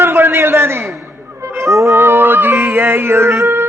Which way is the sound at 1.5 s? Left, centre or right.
Right.